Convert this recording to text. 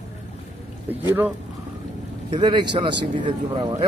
Εκείνο και δεν έχει ξανασυμβεί τέτοιο πράγμα.